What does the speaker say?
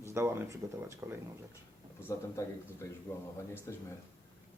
Zdołamy przygotować kolejną rzecz. A poza tym, tak jak tutaj już była mowa, nie jesteśmy